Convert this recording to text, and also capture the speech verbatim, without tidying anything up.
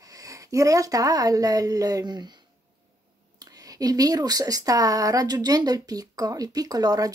In realtà il, il, il virus sta raggiungendo il picco, il picco lo raggiunge.